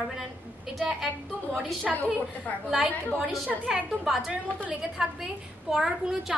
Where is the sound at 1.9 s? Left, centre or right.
Centre.